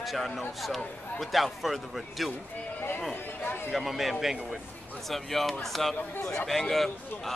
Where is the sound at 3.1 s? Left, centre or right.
Left.